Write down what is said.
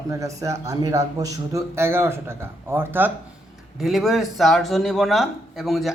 আপনার কাছে আমি রাখবো শুধু 1100 টাকা, অর্থাৎ ডেলিভারি চার্জও নেব না এবং যে।